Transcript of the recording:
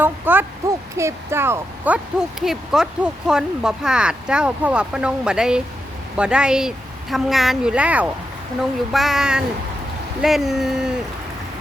นงกดทุกคลิปเจ้า กดทุกคลิป กดทุกคน บ่พลาดเจ้า เพราะว่าป้านงบ่ได้ทำงานอยู่แล้ว ป้านงอยู่บ้าน เล่น